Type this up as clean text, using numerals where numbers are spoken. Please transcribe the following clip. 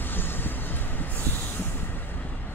(no speech)